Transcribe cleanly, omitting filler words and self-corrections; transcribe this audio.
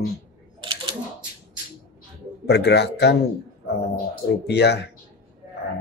Pergerakan rupiah.